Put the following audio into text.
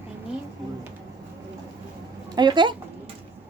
Are you okay?